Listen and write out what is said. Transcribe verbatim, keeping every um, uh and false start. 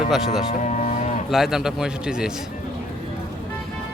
পাশে দর্শক, লাইট দামটা পঁয়ষট্টি চেয়েছে।